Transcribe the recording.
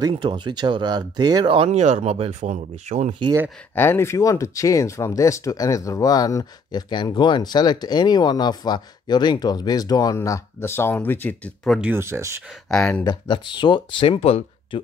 Ringtones whichever are there on your mobile phone will be shown here, and if you want to change from this to another one, you can go and select any one of your ringtones based on the sound which it produces. And that's so simple to